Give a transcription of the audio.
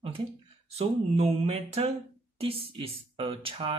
Okay, so no matter this is a